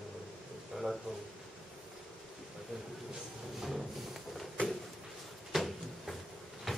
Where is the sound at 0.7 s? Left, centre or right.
Centre.